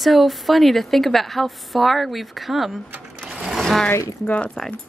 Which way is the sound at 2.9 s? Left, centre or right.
Right.